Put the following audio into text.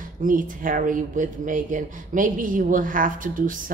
Meet Harry with Meghan. Maybe he will have to do